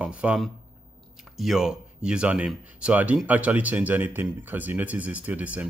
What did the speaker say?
Confirm your username. So I didn't actually change anything because you notice it's still the same.